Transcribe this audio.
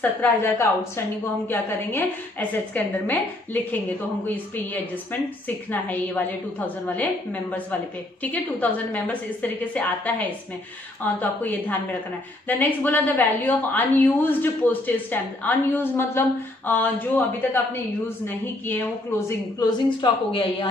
17,000 का आउटस्टैंडिंग को हम क्या करेंगे, एसेट्स के अंडर में लिखेंगे। तो हमको इस पे ये एडजस्टमेंट सीखना है, ये वाले 2000 वाले मेंबर्स वाले पे, ठीक है। 2000 मेंबर्स इस तरीके से आता है इसमें, तो आपको ये ध्यान में रखना है। The next बोला the value of unused postage stamp. Unused मतलब जो अभी तक आपने यूज नहीं किए हैं वो क्लोजिंग स्टॉक हो गया ये।